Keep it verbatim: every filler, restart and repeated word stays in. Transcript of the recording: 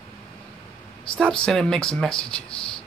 Stop sending mixed messages.